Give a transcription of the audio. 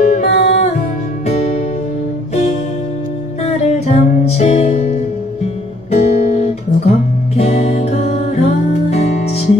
마음이 나를 잠시 무겁게 가라앉히네.